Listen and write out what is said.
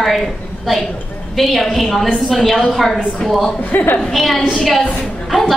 Like, video came on. This is when Yellowcard was cool. And she goes, I love